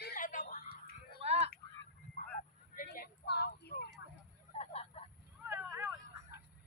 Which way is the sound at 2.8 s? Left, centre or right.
Left.